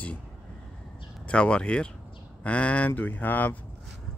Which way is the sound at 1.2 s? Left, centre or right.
Centre.